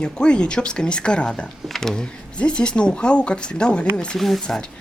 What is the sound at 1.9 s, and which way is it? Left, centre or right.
Speech, centre.